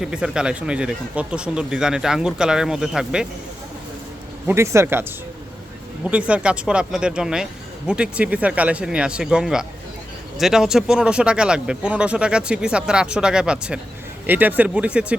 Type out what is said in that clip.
পিসের কালেকশন। এই যে দেখুন কত সুন্দর ডিজাইন, এটা আঙ্গুর কালারের মধ্যে থাকবে। বুটিক্সের কাজ, বুটিক্সের কাজ করা আপনাদের জন্য বুটিক থ্রি পিসের কালেকশন নিয়ে আসে গঙ্গা, যেটা হচ্ছে 1500 টাকা লাগবে। 1500 টাকা থ্রি পিস আপনারা 800 টাকায় পাচ্ছেন। এই টাইপসের বুটিক্সের থ্রি।